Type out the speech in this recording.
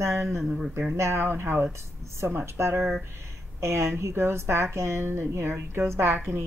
Then and the root beer now and how it's so much better. And he goes back in, you know, he goes back and